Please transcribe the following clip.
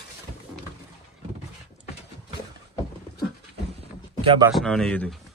क्या बास्ना आउने यो।